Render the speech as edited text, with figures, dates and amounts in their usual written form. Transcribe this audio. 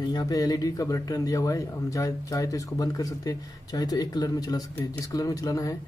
यहाँ पे LED का बटन दिया हुआ है, हम चाहे तो इसको बंद कर सकते हैं, चाहे तो एक कलर में चला सकते हैं। जिस कलर में चलाना है।